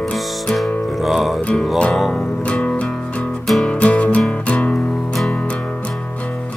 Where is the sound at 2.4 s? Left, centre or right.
Centre.